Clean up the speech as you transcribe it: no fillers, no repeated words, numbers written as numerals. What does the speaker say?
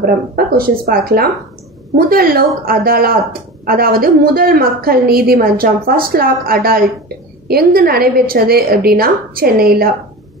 இப்போ கொஸ்டின்ஸ் பார்க்கலாம். முதல் லோக் அதாலத், அதாவது முதல் மக்கள் நீதிமன்றம், ஃபர்ஸ்ட் லாக் அடால்ட் எங்கு நடைபெற்றது அப்படின்னா சென்னையில்.